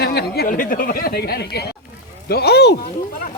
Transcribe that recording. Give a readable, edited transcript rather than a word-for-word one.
Do!